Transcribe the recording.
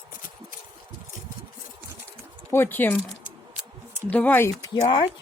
Потім 2,5.